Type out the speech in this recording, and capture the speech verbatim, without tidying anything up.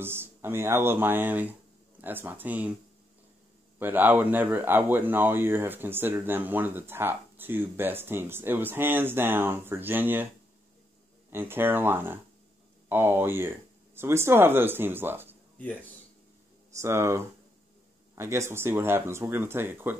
I mean, I love Miami. That's my team. But I would never, I wouldn't all year have considered them one of the top two best teams. It was hands down Virginia and Carolina all year. So we still have those teams left. Yes. So I guess we'll see what happens. We're gonna take a quick